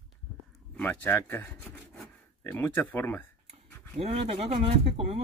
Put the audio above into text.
Machaca. De muchas formas. Mira, ¿te acuerdas cuando vez que comimos?